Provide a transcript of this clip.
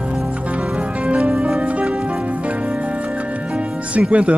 50